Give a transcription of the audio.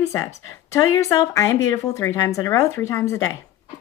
Steps. Tell yourself, I am beautiful 3 times in a row, 3 times a day.